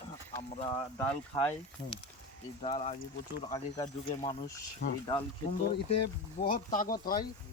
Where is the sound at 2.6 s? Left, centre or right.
Left.